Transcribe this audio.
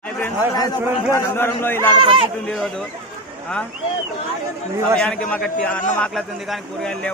నందవరంలో ఇలాంటి పరిస్థితి ఉంది ఈరోజు. సమయానికి మాకు అన్నం ఆకలితుంది కానీ కూరగాయలు లేవు.